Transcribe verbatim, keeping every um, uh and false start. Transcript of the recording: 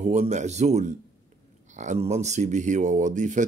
هو معزول عن منصبه ووظيفته.